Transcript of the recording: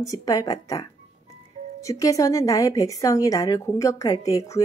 짓밟았다. 주께서는 나의 백성이 나를 공격할 때